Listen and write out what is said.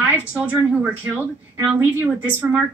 Five children who were killed, and I'll leave you with this remark.